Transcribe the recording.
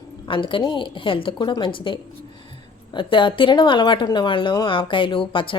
అందుకని హెల్త్ కూడా మంచిదే. తినడం అలవాటు ఉన్న వాళ్ళు ఆవకాయలు, పచ్చళ్ళు.